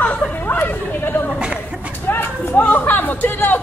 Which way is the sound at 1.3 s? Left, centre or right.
Centre.